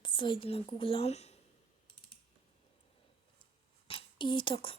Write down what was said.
Wejdę na Google'a. I tak.